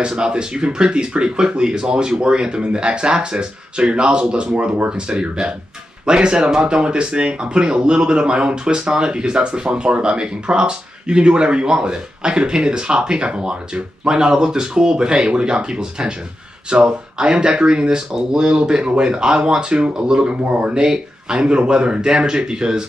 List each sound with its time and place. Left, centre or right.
0.0 s speech: right